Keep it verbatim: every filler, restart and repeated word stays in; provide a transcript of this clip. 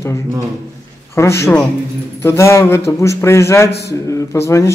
Тоже. Ну, Хорошо. Тогда это, будешь проезжать, э, позвонишь.